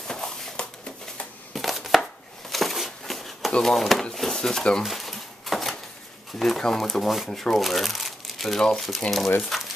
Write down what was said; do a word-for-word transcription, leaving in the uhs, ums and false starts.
So along with just the system, it did come with the one controller, but it also came with